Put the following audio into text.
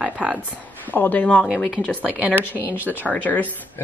iPads all day long, and we can just like interchange the chargers.